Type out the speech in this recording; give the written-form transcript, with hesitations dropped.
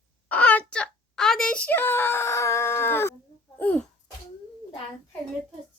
아, 짜, 아, 내 시야. 오. 난 텔레파시.